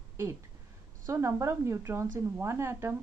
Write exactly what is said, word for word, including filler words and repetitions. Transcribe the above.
eight. So number of neutrons in one atom.